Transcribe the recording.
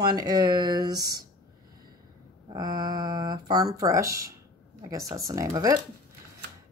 One is Farm Fresh. I guess that's the name of it.